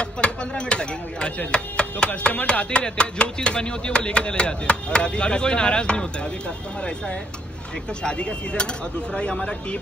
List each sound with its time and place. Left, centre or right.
0.0 s speech: left
8.0 s speech: centre